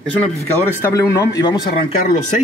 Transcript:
Es un amplificador estable 1 ohm y vamos a arrancar los 6